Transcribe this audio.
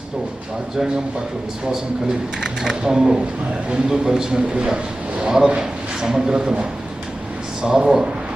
రాజ్యాంగం పట్ల విశ్వాసం కలిగి చట్టంలో పొందుపరిచినట్లుగా భారత సమగ్రతను.